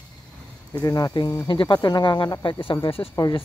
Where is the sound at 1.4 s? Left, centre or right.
Left.